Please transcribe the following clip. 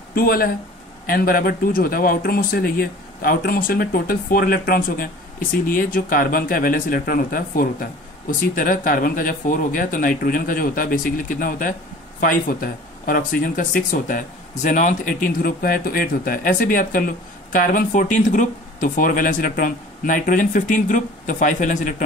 2 वाला है, n बराबर 2 जो होता है वो outer most shell है, तो outer most shell में टोटल 4 इलेक्ट्रॉन्स हो गए, इसीलिए जो कार्बन का वैलेंस इलेक्ट्रॉन होता है 4 होता है। उसी तरह कार्बन का जब 4 हो गया तो नाइट्रोजन का जो होता है बेसिकली कितना होता है, 5 होता है, और ऑक्सीजन का 6 होता है। Xenon 18th group का है तो 8 होता है। ऐसे भी याद कर लो, carbon 14th group तो 4 valence electron, nitrogen 15th group तो 5 वैलेंस इलेक्ट्रॉन।